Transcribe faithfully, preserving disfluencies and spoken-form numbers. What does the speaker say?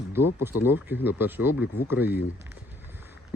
До постановки на перший облік в Україні.